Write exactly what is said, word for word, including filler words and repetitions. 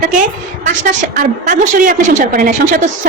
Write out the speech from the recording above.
আপনাকে পাঁচটা আর পাঁচ বছরই আপনি সংসার করেন না, সংসার তো।